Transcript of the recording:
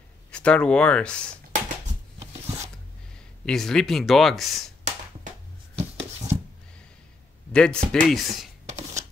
Star Wars, Sleeping Dogs, Dead Space.